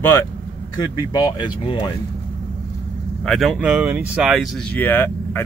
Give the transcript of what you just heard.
But could be bought as one. I don't know any sizes yet. I